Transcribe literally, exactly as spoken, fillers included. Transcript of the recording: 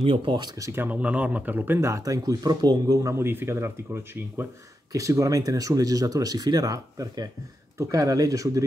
Mio post che si chiama Una norma per l'open data, in cui propongo una modifica dell'articolo cinque, che sicuramente nessun legislatore si filerà, perché toccare la legge sul diritto